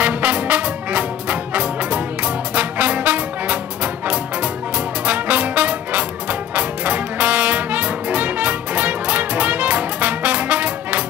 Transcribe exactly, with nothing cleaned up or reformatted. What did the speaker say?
(no speech)